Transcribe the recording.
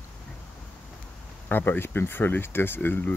Aber ich bin völlig desillusioniert.